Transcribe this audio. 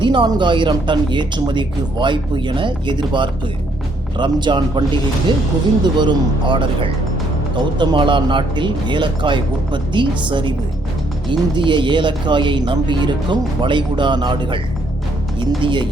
14,000 ton ஏற்றுமதிக்கு வாய்ப்பு என எதிர்பார்ப்பு. ரம்ஜான் பண்டிகைக்கு குவிந்து வரும் ஆர்டர்கள். கௌதமாலா நாட்டில் ஏலக்காய் உற்பத்தி சரிவு. இந்திய ஏலக்காயை நம்பியிருக்கும் வளைகுடா நாடுகள். இந்திய